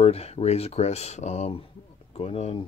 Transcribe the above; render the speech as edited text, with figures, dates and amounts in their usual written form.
Razor Crest, going on.